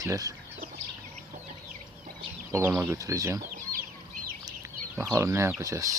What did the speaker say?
Babama götüreceğim. Bakalım ne yapacağız.